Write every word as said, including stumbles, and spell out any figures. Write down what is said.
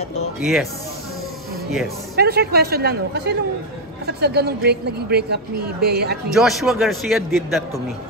To. Yes. Yes. Pero sir, question lang, no? Kasi nung kasagsagan ng break, naging break up ni Bea at ni Joshua Garcia did that to me.